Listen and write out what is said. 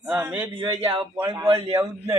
હા, મેં બીવાઈ ગયા, હવે પાણી પાણી લેવું જ નહીં.